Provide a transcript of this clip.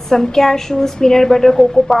Some cashews, peanut butter, cocoa powder.